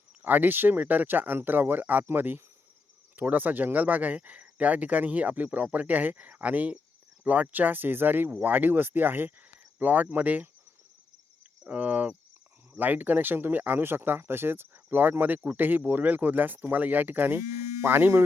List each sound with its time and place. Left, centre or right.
0.2 s speech: right
11.6 s speech: centre